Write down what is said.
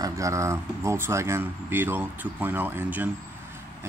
I've got a Volkswagen Beetle 2.0 engine.